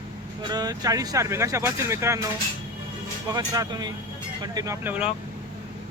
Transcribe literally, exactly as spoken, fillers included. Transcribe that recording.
तर चाळीस रुपये कशा बसतील मित्रांनो, बघत राहा तुम्ही कंटिन्यू आपल्या ब्लॉग.